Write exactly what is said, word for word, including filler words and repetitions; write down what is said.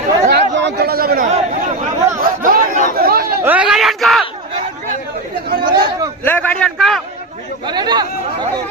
একদম তোলা যাবে না। ওই গাড়ি আটকাও, লে গাড়ি আটকাও।